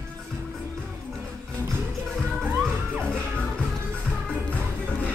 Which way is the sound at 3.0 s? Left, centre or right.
Centre.